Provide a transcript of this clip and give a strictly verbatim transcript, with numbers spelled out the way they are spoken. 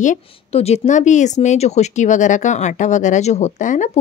ये तो जितना भी इसमें जो खुश्की वगैरह का आटा वगैरह जो होता है ना।